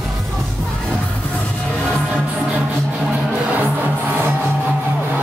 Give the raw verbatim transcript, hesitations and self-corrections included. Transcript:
(no speech)